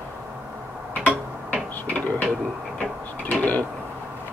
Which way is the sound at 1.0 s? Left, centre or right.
Right.